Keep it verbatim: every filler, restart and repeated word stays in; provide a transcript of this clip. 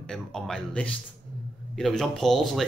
um, on my list. You know, he was on Paul's list.